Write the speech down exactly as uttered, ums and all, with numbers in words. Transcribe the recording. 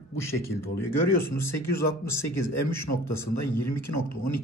Bu şekilde oluyor. Görüyorsunuz sekiz yüz altmış sekiz M üç noktasında yirmi iki nokta on iki.